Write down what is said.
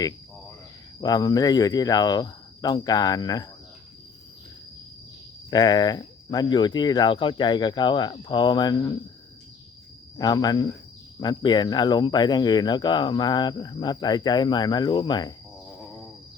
ว่ามันไม่ได้อยู่ที่เราต้องการนะ แต่มันอยู่ที่เราเข้าใจกับเขาอ่ะ พอมัน เปลี่ยนอารมณ์ไปทางอื่น แล้วก็มาใส่ใจใหม่มารู้ใหม่ อ๋อ